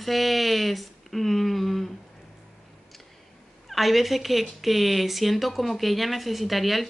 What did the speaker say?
Entonces, hay veces que siento como que ella necesitaría el